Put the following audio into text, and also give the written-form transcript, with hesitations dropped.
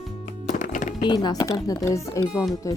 I następne to jest z Avonu, to jest